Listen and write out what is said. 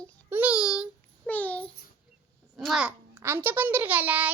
मी मी. आमच्या पण दुर्गाला.